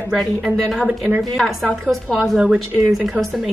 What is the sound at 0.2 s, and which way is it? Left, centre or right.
Speech, centre.